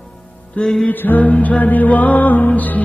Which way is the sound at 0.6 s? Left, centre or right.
Left.